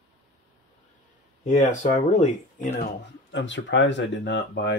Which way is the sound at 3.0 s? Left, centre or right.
Left.